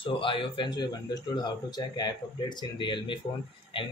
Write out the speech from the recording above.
So I hope friends you have understood how to check app updates in Realme phone. And